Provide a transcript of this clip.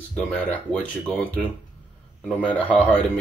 No matter what you're going through, no matter how hard it may